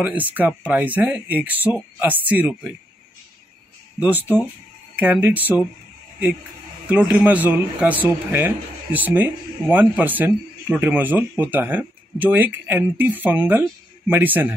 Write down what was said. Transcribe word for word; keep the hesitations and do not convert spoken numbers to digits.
और इसका प्राइस है एक सौ अस्सी रुपये। दोस्तों, कैंडिड सोप एक क्लोट्रिमाजोल का सोप है जिसमें one percent clotrimazole होता है, जो एक anti fungal medicine है।